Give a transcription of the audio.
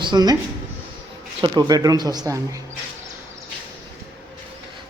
వస్తుంది. So 2 bedrooms వస్తాయండి.